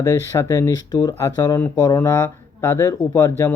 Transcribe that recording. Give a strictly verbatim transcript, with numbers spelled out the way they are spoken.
তাদের সাথে নিষ্ঠুর আচরণ করো না, তাদের উপর যেমন।